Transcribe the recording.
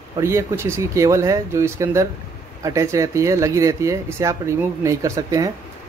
और ये कुछ इसकी केबल है जो इसके अंदर अटैच रहती है, लगी रहती है, इसे आप रिमूव नहीं कर सकते हैं।